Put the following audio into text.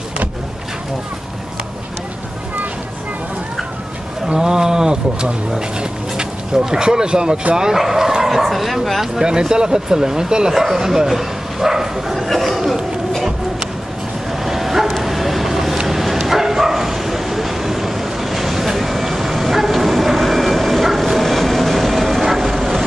כוכב. טוב, תיגשו לשם בבקשה. לצלם ואז... כן, אני אתן לך לצלם, אני אתן לך, אין בעיה.